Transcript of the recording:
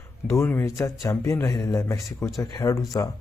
दोन वेळचा चॅम्पियन राहिलेल्या मेक्सिकोच्या खेळाडूचा.